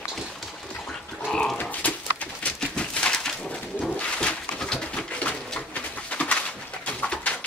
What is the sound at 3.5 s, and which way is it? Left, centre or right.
Pigeon, left.